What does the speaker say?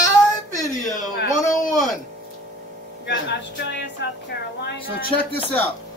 Video 101. We got Australia, South Carolina. So check this out.